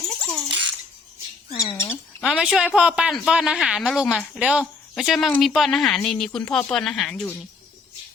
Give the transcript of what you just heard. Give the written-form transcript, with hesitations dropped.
มาช่วยพ่อป้อนอาหารมาลูกมาเร็วมาช่วยมั่งมีป้อนอาหารนี่นี่คุณพ่อป้อนอาหารอยู่นี่